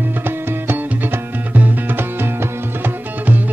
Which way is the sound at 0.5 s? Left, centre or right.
Right.